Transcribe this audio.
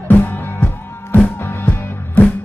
(no speech)